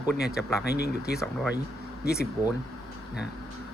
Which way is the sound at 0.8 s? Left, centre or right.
Left.